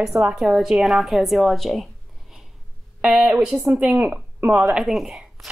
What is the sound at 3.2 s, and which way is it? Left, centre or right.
A woman's voice, right.